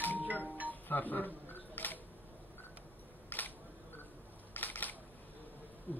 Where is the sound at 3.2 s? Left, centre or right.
Left.